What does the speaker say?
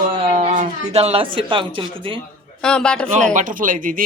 ఇదల్లా సీతాకు చిలుకది. Butterfly. Butterfly ఇది.